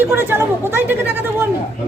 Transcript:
কি করে চালাবো? কোথায় থেকে টাকা দেবো আমি?